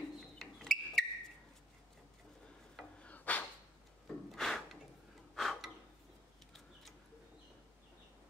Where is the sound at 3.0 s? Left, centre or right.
Centre.